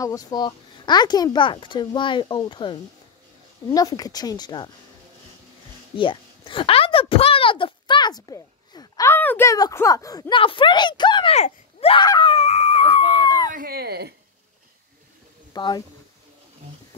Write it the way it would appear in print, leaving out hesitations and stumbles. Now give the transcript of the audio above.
I was 4. I came back to my old home. Nothing could change that. Yeah. I'm the part of the Fazbear. I don't give a crap. Now Freddy, come here! No! What's going on here? Bye.